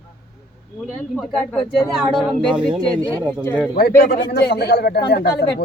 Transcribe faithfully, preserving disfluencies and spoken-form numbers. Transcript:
ఇంటికాడికి వచ్చేది, ఆడవాళ్ళని బెదిరించేది. వైట్ పేపర్ల మీద సంతకాలు పెట్టండి అంటారు సార్.